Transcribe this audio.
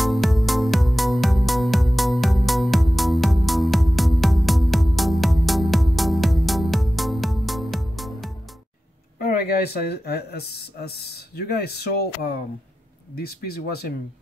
Alright guys, as you guys saw, this piece was in